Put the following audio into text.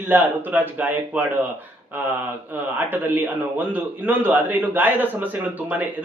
ಇಲ್ಲ ಋತುರಾಜ್ ಗಾಯಕ್ವಾಡ್ ಆಟದಲ್ಲಿ ಅನ್ನೋ ಒಂದು. ಇನ್ನೊಂದು ಆದ್ರೆ ಇನ್ನು ಗಾಯದ ಸಮಸ್ಯೆಗಳನ್ನು ತುಂಬಾನೇ.